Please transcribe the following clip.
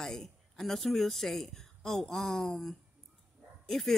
I know some people say, oh, if